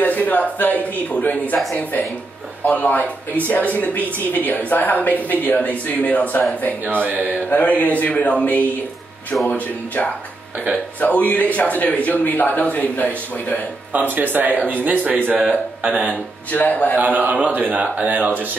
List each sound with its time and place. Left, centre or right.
0.0 s speech: left
6.9 s speech: right
7.4 s speech: left
11.0 s speech: left
13.9 s speech: right
16.5 s speech: left
17.0 s speech: right